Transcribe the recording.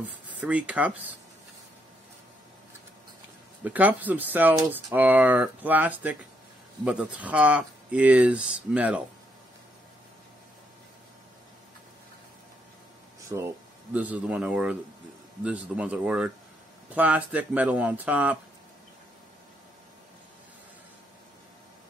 Three cups. The cups themselves are plastic, but the top is metal. So this is the one I ordered. This is the ones I ordered. Plastic, metal on top.